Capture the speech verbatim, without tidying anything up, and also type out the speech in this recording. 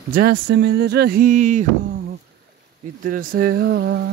जैसे मिल रही हो इत्र से हो।